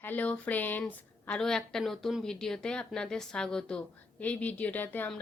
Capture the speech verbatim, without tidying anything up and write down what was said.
Hello friends, আরও একটা নতুন ভিডিওতে আপনাদের স্বাগত। এই ভিডিওটাতে আমরা।